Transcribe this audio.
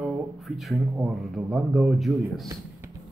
Featuring Orlando Julius.